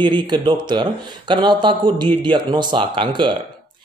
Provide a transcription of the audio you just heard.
Diri ke dokter karena takut didiagnosa kanker.